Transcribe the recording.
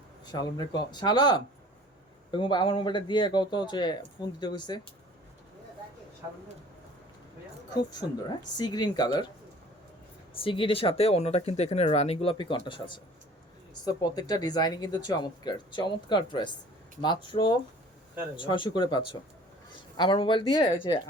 শালম রে, শালম, আমার মোবাইলটা দিয়ে কত হচ্ছে ফোন দিতে কইছে। খুব সুন্দর, হ্যাঁ, sea green colour, C গ্রিনের সাথে অন্যটা কিন্তু এখানে রানী গোলাপি কন্ট্রাস্ট আছে। তো প্রত্যেকটা ডিজাইনই কিন্তু চমৎকার চমৎকার ড্রেস, মাত্র 600 করে পাচ্ছ। আমার মোবাইল দিয়ে ওই যে।